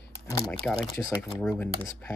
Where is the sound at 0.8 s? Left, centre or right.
Centre.